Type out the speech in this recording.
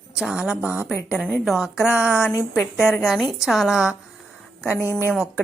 చాలా బాగా పెట్టారండి. డ్వాక్రా అని పెట్టారు కానీ చాలా, కానీ మేము ఒక్క.